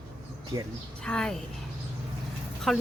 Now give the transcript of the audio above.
เทียน ใช่ เขา